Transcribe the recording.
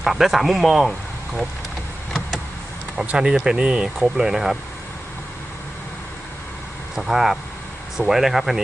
ปรับได้ 3 มุมมองครบ ออปชันที่จะเป็นนี่ครบเลยนะครับ สภาพสวยเลยครับคันนี้